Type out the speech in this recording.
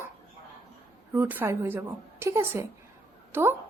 √5 হৈ যাব, ঠিক আছে। তো।